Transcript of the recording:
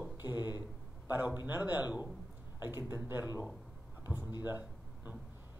Que para opinar de algo hay que entenderlo a profundidad, ¿no?